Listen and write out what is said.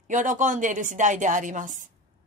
喜んでいる次第であります。